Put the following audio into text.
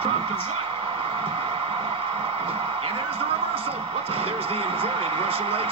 Dropped or what? And there's the reversal. There's the inverted Russian leg.